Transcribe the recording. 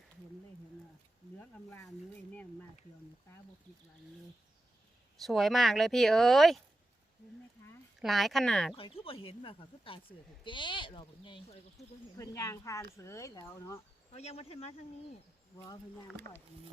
เห็นเลยเห็นว่าเหลืองอำลามอยู่เลยแนมมาเที่ยวนี่ตาบ่ผิดหวังเลย สวยมากเลยพี่เอ้ย เห็นไหมคะ หลายขนาด ข่อยคือบ่เห็นมาข่อยคือตาเสือข่อยเจ๊เราบ่ไง ข่อยก็คือบ่เห็น เพิ่นย่างผ่านเสยแล้วเนาะ เขายังมาทันมาทางนี้ บ่เพิ่นย่างถอยนี่